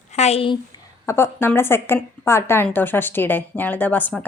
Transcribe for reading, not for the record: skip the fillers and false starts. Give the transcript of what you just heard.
Hi. അപ്പോൾ നമ്മുടെ second പാർട്ടാണ് കേട്ടോ ഷഷ്ടിയുടെ. ഞങ്ങളിത് ഭസ്മ.